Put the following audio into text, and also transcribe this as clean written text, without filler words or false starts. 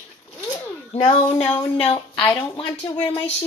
No, no, no. I don't want to wear my shoes.